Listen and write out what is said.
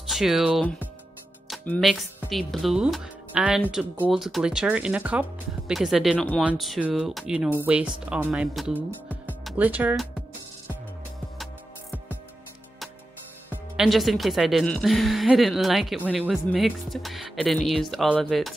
To mix the blue and gold glitter in a cup because I didn't want to, you know, waste all my blue glitter. And just in case I didn't like it when it was mixed, I didn't use all of it.